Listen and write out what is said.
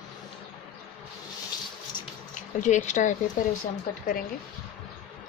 अब जो extra paper है उसे हम कट करेंगे।